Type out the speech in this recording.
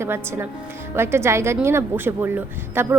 পারছে না। ও একটা জায়গা নিয়ে না বসে পড়লো। তারপর।